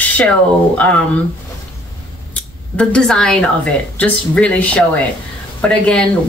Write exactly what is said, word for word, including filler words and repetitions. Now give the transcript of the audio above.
Show um, the design of it, just really show it. But again,